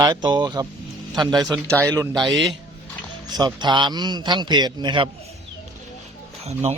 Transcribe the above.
ลายโตครับ ท่านใดสนใจรุ่นใด สอบถามทั้งเพจนะครับ น้อง